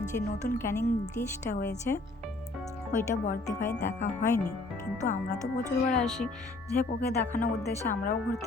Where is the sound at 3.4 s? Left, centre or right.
Centre.